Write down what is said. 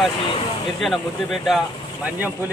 గిరిజన ముద్దుబిడ్డ మన్యం పులి.